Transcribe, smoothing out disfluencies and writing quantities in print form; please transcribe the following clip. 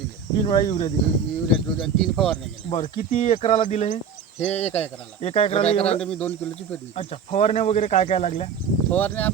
तीन वेळा युरिया दिला. युरिया डोस आणि तीन फवारण्या केल्या. बरं, किती एकराला दिलं हे? हे एका एकराला. एका एकराला. मी 2 किलोची पेरणी. अच्छा, फवारण्या वगैरे काय काय लागल्या? फवारण्या.